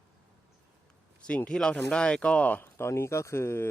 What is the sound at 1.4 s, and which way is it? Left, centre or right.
Speech, centre.